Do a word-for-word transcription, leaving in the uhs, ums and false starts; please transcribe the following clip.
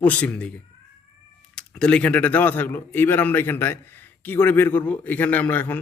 পশ্চিম দিকে। তাহলে এখানটা এটা দেওয়া থাকলো। এইবার আমরা এখানটায় কী করে বের করব? এখানটায় আমরা এখন।